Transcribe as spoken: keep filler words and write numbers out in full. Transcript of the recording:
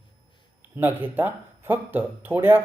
न घेता फक्त थोड्या.